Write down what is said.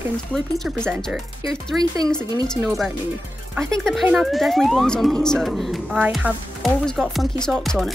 Blue Peter presenter. Here are three things that you need to know about me. I think that pineapple definitely belongs on pizza. I have always got funky socks on.